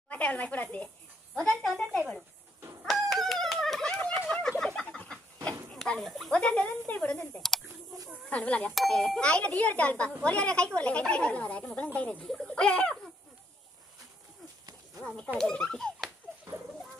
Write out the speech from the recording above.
ಒಂದಂತೆ ಒಂದಂತೆ ಇಡು. ಒಂದಂತೆ ಒಂದಂತೆ ಇಡು ಒಂದಂತೆ. ಆಯ್ನ ದಿಯೋರ್ ಸ್ವಲ್ಪ ಒರಿ ಒರಿ ಕೈ ಕೊರ್ಲೆ ಕೈ ಕೈ. ಮುಕಲಂತ.